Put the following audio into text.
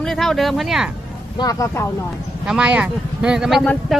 หรือเท่าเดิมคะเนี่ย มากกว่าเก่าหน่อย ทำไมอ่ะทำไม ก็มันเติ